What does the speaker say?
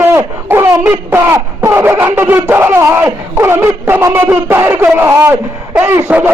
কোন মিথ্যা প্রোপাগান্ডা যদি চালানো হয়, কোন মিথ্যা মামলা যদি দায়ের করানো হয়, এই।